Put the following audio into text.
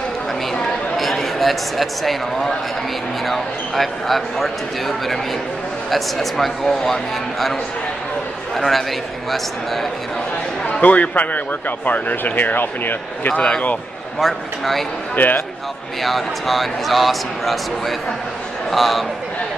I mean, that's saying a lot. I mean, you know, I've work to do, but I mean, that's my goal. I mean, I don't have anything less than that, you know. Who are your primary workout partners in here helping you get to that goal? Mark McKnight. Yeah. He's been helping me out a ton. He's awesome to wrestle with.